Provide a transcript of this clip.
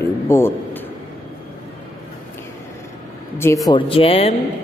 Both. J for jam.